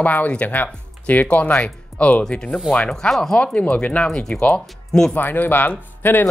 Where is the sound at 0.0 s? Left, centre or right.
Left; by 3.3 s centre.